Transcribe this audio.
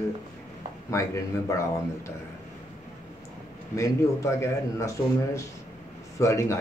Migraine में बढ़ावा मिलता है। मेनली होता क्या है, नसों में स्वेलिंग आ।